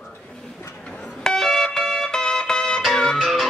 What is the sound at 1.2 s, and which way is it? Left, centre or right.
Music, centre.